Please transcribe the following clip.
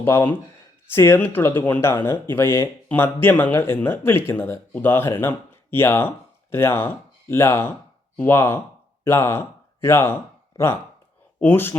സ്വഭാവം ചേർന്നിട്ടുള്ളത് കൊണ്ടാണ് ഇവയെ മധ്യമങ്ങൾ എന്ന് വിളിക്കുന്നത്. ഉദാഹരണം: യ, ര, ല, വ, ള, ഴ, റ. ഊഷ്മ.